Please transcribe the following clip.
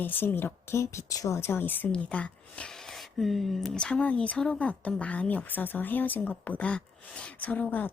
내심 이렇게 비추어져 있습니다. 상황이 서로가 어떤 마음이 없어서 헤어진 것보다 서로가